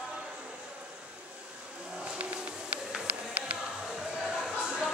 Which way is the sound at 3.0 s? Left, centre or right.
Right.